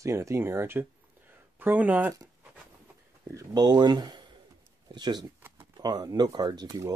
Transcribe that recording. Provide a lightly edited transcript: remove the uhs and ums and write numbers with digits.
Seeing a theme here, aren't you? Pronaut. Here's your bowling. It's just note cards, if you will.